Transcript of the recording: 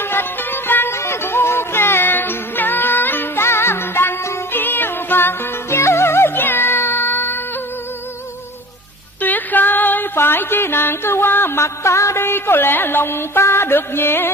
Nghịch cảnh buộc ràng nên cam đành duyên phận dở dang. Tuyết Kha ơi, phải chi nàng cứ qua mặt ta đi, có lẽ lòng ta được nhẹ.